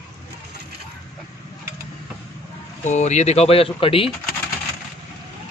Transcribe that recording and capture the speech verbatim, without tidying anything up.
और ये दिखाओ भाई अशोक कड़ी।